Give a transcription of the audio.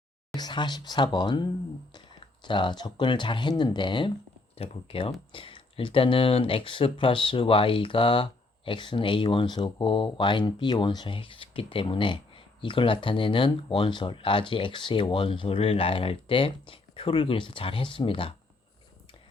44번. 자, 접근을 잘 했는데, 자, 볼게요. 일단은 x 플러스 y가 x는 a 원소고 y는 b 원소 했기 때문에 이걸 나타내는 원소, large x의 원소를 나열할 때 표를 그려서 잘 했습니다.